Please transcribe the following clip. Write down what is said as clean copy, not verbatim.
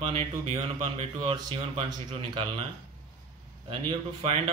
A2, V1 upon V2 और C1 upon C2 निकालना है। And you have to find.